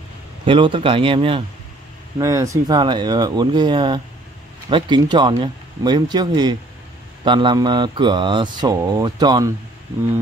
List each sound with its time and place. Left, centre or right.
0.5 s speech: right